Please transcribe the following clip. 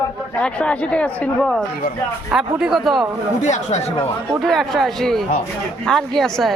180 টাকা সিলভার। আর পুঁটি কত? পুঁটি 180 বাবা। পুঁটি 180। আর কি আছে?